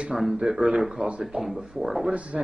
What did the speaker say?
On the earlier calls that came before, what does